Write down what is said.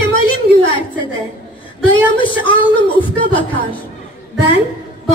Kemalim güvertede, dayamış alnım ufka bakar. Ben.